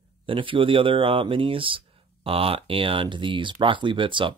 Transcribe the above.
than a few of the other minis. And these broccoli bits up